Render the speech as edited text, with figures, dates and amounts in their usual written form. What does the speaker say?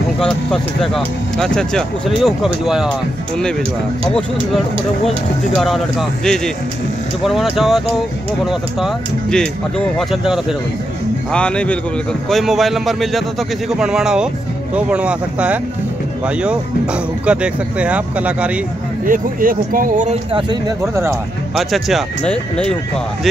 उनका सिरसा का। अच्छा। उसने ये हुक्का भिजवाया। उनने भिजवाया। अब वो छुट्टी पे आ रहा लड़का। जी। जो बनवाना चाहा तो वो बनवा सकता है। जी। और जो वहाँ चल जाएगा तो फिर वही। हाँ नहीं, बिल्कुल बिल्कुल। कोई मोबाइल नंबर मिल जाता तो किसी को बनवाना हो तो बनवा सकता है। भाइयों हुक्का देख सकते हैं आप, कलाकारी। एक हुक्का और ऐसे ही मेरे थोड़ा धरा है। अच्छा। नई हुक्का। जी।